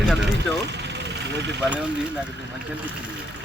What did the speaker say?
కనిపించావు. ఇదైతే భలే ఉంది, నాకు ఇది మంచి అనిపించింది.